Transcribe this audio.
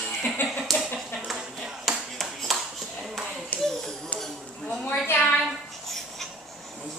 One more time.